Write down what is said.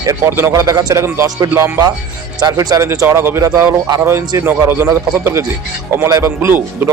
এরপর যে নৌকাটা দেখাচ্ছে, এটা কিন্তু 10 ফিট লম্বা, 4 ফিট 4 ইঞ্চি চওড়া, গভীরতা হলো 18 ইঞ্চি, নৌকার ওজন আছে 75 কেজি। কমলা এবং ব্লু দুটো।